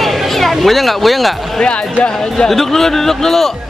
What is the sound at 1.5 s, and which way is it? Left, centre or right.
Speech, left.